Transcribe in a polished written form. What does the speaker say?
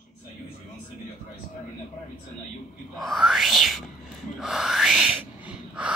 Союзе он соберет войска и направится на юг Китая.